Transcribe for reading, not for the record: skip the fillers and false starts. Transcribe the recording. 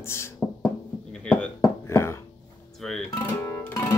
You can hear that. Yeah. It's very.